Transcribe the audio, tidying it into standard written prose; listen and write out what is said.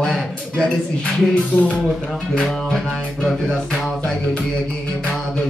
É, e é desse jeito, tranquilão, na improvisação. Segue o dia aqui rimando.